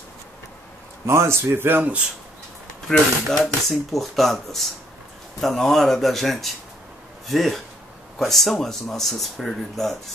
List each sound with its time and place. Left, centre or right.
1.0 s speech: right
3.3 s speech: centre